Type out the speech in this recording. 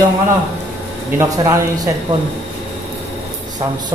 Yung ano, binuksan namin yung cellphone. Samsung.